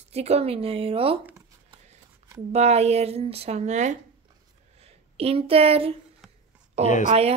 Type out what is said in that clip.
Atletico Mineiro, Bayern Sané, Inter, o Jest.